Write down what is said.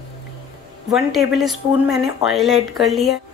1 table spoon मैंने oil add कर लिया।